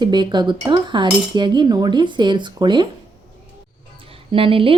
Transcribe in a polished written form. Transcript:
ಬೇಕಾಗುತ್ತೋ ಆ ರೀತಿಯಾಗಿ ನೋಡಿ ಸೇರಿಸ್ಕೊಳ್ಳಿ. ನಾನಿಲ್ಲಿ.